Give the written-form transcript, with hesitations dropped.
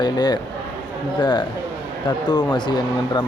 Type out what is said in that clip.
இந்த தத்துவமசி என்கின்ற.